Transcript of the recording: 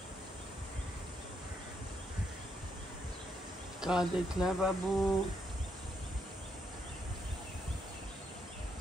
का देखना है बाबू?